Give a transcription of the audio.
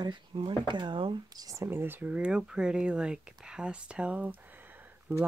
A few more to go. She sent me this real pretty, like, pastel.